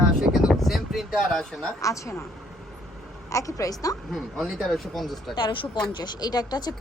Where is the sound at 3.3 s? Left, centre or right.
Left.